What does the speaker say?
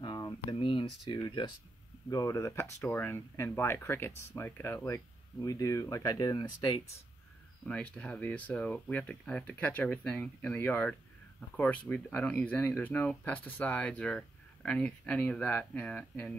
the means to just go to the pet store and buy crickets like we do, like I did in the States when I used to have these. So I have to catch everything in the yard. Of course, I don't use any, there's no pesticides or any of that in